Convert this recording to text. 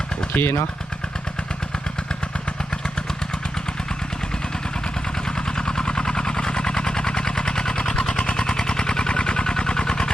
โอเคเนาะ